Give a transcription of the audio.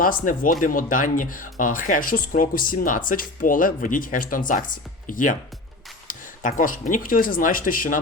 Власне, вводимо дані хешу з кроку 17 в поле "Введіть хеш транзакції". Є. Також мені хотілося зазначити, що нам